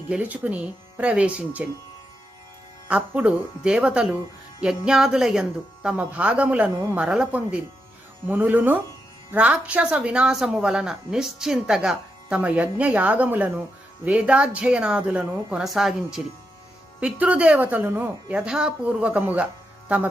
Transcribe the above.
గెలుచుకుని ప్రవేశించెను. అప్పుడు దేవతలు యజ్ఞాదుల యందు తమ భాగములను మరల పొందిరి. మునులును రాక్షస వినాశము వలన నిశ్చింతగా తమ యజ్ఞయాగములను వేదాధ్యయనాదులను కొనసాగించిరి. పితృదేవతలను యథాపూర్వకముగా తమ